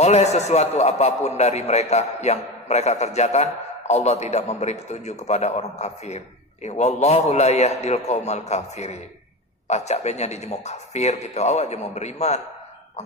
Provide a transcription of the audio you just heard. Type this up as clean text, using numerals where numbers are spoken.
Oleh sesuatu apapun dari mereka yang mereka kerjakan, Allah tidak memberi petunjuk kepada orang kafir. Wallahu la yahdil qaumal kafirin. Pacak be nyadi jemo kafir kito, awak jemo beriman.